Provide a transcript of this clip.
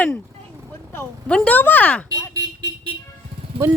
Bundo ba? Bundo.